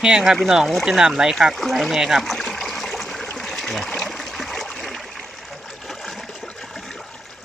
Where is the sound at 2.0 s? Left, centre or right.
Centre.